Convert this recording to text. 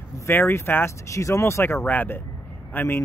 Very fast. She's almost like a rabbit. I mean,